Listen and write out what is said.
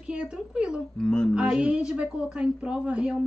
Que é tranquilo. Mano, aí a gente vai colocar em prova realmente.